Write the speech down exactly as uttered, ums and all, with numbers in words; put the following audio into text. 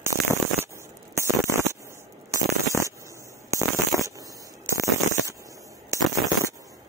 (no speech)